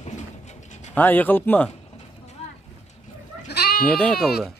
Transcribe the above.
Ha, yiqilibmi? Nerdan yiqildi?